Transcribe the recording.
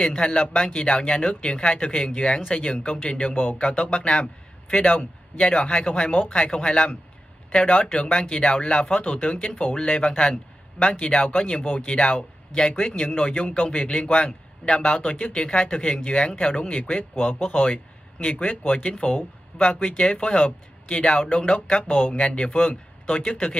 Định thành lập Ban chỉ đạo nhà nước triển khai thực hiện dự án xây dựng công trình đường bộ cao tốc Bắc Nam phía Đông giai đoạn 2021-2025. Theo đó, trưởng Ban chỉ đạo là Phó Thủ tướng Chính phủ Lê Văn Thành. Ban chỉ đạo có nhiệm vụ chỉ đạo, giải quyết những nội dung công việc liên quan, đảm bảo tổ chức triển khai thực hiện dự án theo đúng nghị quyết của Quốc hội, nghị quyết của Chính phủ và quy chế phối hợp, chỉ đạo đôn đốc các bộ ngành địa phương tổ chức thực hiện.